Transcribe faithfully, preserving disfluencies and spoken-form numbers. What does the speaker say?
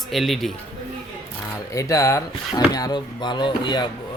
LED. আর এটার আমি আরও ভালো ইয়া।